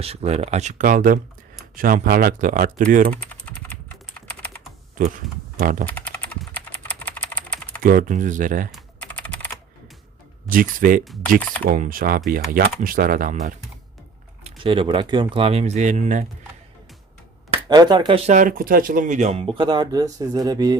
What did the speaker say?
Işıkları açık kaldı. Şu an parlaklığı arttırıyorum. Dur, pardon. Gördüğünüz üzere Cix ve Cix olmuş abi ya. Yapmışlar adamlar. Şöyle bırakıyorum klavyemizi yerine. Evet arkadaşlar, kutu açılım videom bu kadardı. Sizlere bir